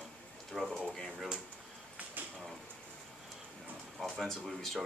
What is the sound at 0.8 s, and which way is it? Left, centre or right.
Speech, centre.